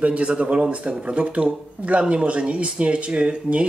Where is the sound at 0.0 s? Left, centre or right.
Right.